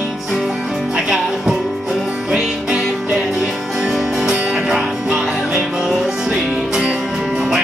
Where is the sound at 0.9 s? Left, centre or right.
Centre.